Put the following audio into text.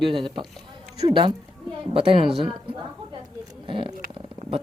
Şuradan bataryanızın.